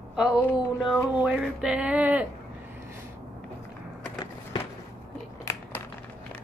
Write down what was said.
Oh no, I ripped it.